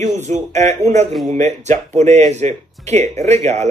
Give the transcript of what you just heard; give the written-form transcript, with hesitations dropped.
Yuzu è un agrume giapponese che regala